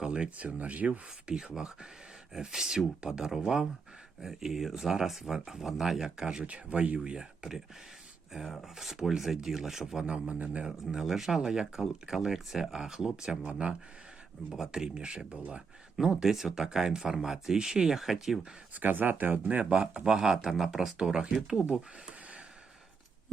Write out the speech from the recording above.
Колекцію ножів в піхвах всю подарував, і зараз вона, як кажуть, воює з пользой діла, щоб вона в мене не лежала як колекція, а хлопцям вона потрібніше була. Ну, десь отака інформація. І ще я хотів сказати одне, багато на просторах Ютубу.